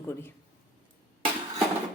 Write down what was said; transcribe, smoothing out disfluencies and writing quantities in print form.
করি।